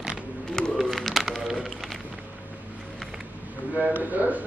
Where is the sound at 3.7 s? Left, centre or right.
Right.